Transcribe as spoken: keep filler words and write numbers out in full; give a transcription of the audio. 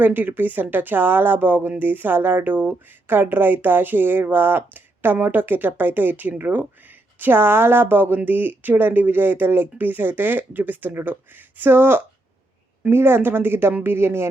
Twenty rupees అంట. చాలా బాగుంది. Salad, curd raita, sherwa, tomato ketchup అయితే ఇచ్చిండ్రు. చాలా బాగుంది. చూడండి, విజయ్ అయితే లెగ్ పీస్ అయితే చూపిస్తుండ్రు. సో మీలో ఎంతమందికి దమ్ బిర్యానీ?